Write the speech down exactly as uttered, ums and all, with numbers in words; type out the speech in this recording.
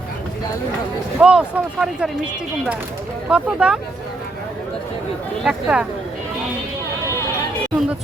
ও sorry sorry, মিষ্টি কুমড়া। কত দাম একটা? সুন্দর।